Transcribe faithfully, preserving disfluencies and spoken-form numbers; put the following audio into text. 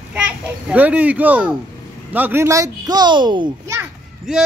Ready, go. Now green light, go. Yeah. Yeah.